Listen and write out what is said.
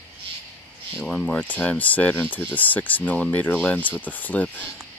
And one more time, Saturn through the 6mm lens with the flip.